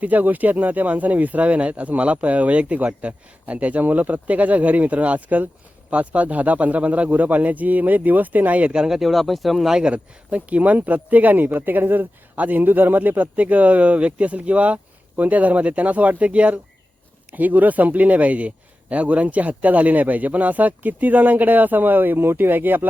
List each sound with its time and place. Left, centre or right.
0.0 s speech: right
8.7 s speech: centre
9.0 s speech: centre
9.8 s speech: right